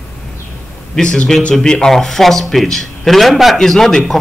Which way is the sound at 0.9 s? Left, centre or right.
Centre.